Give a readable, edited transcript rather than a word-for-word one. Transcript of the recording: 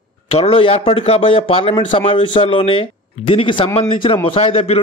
త్వరలో ఏర్పాటు కాబోయే పార్లమెంట్ సమావేశాల్లోనే దీనికి సంబంధించిన ముసాయిదా బిల్లు.